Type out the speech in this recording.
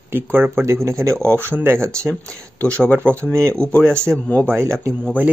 Click করার পর দেখুন এখানে অপশন দেখাচ্ছে। তো সবার প্রথমে উপরে আছে মোবাইল, আপনি মোবাইলে।